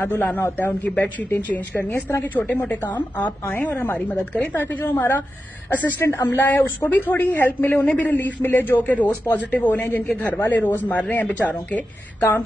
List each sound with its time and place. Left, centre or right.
0.0 s a woman's voice: left